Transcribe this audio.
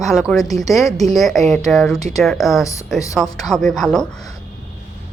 ভালো করে দিলে এটা রুটিটা সফট হবে ভালো।